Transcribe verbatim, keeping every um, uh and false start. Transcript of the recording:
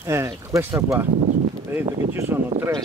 È questa qua. Vedete che ci sono tre.